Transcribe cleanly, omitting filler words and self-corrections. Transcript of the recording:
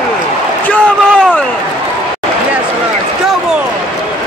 Come on! Yes, lads, come on!